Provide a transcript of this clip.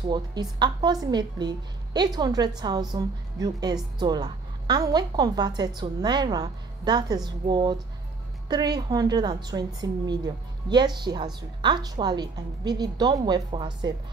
Worth is approximately 800,000 US dollar, and when converted to naira, that is worth 320 million. Yes, she has actually and really done well for herself.